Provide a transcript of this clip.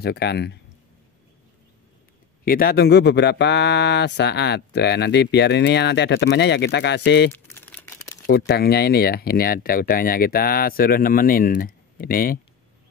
Masukkan. Kita tunggu beberapa saat. Nah, nanti biar ini nanti ada temannya ya, kita kasih udangnya ini ya. Ini ada udangnya, kita suruh nemenin. Ini.